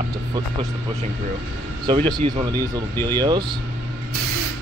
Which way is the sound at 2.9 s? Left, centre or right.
Centre.